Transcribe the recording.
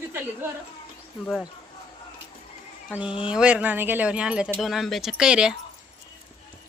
बर, आणि वैरणाने गेल्यावर हे आणल्या त्या दोन आंब्याच्या कैऱ्या.